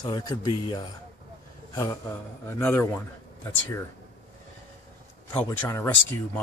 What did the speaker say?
So there could be another one that's here. Probably trying to rescue